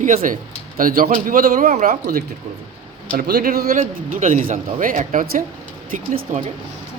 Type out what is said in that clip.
ঠিক আছে? তাহলে যখন বিপদে পড়বো, আমরা প্রজেক্টেড করবো। তাহলে প্রজেক্টেড করতে গেলে দুটো জিনিস জানতে হবে। একটা হচ্ছে থিকনেস তোমাকে।